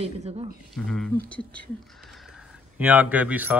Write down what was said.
एक जगह। अच्छा, अच्छा। यहाँ आगे भी।